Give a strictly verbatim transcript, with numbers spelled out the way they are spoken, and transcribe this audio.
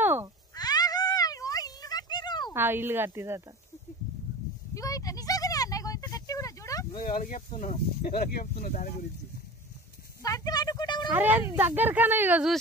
ఆహా, ఇగో ఇల్లు కట్టిర్రు. ఆ ఇల్లు కట్టిరట. ఇగో ఇట్లా నిజంగానే అన్న, ఇగో ఇంత గట్టిగా ఉన్నది చూడు. నువ్వు ఎవరికి చెప్తున్నావు? ఎవరికి చెప్తున్నావు దాని గురించి? బంతి పట్టుకుంటా కూడా. అరే దగ్గరకన్నా ఇక చూసి.